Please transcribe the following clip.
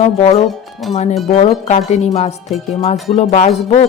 বরফ কাটেনি মাছ থেকে। মাছগুলো বাছবো।